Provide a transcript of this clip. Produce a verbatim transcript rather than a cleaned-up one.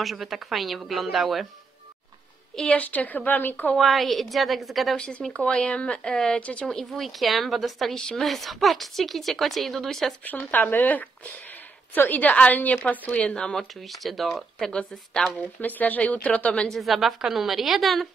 Żeby tak fajnie wyglądały. I jeszcze chyba Mikołaj, dziadek zgadał się z Mikołajem, e, ciocią i wujkiem, bo dostaliśmy, zobaczcie, kicie, kocie i Dudusia sprzątamy, co idealnie pasuje nam oczywiście do tego zestawu. Myślę, że jutro to będzie zabawka numer jeden.